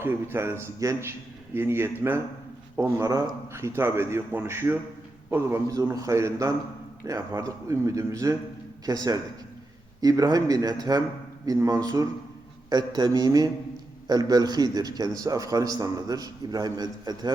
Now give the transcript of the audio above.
Bir tanesi genç, yeni yetme, onlara hitap ediyor, konuşuyor. O zaman biz onun hayrından ne yapardık? Ümidimizi keserdik. İbrahim bin Ethem bin Mansur Et-Temimi El-Belhi'dir. Kendisi Afganistanlıdır. İbrahim Ethem.